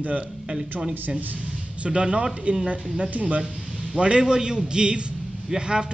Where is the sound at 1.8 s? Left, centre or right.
Right.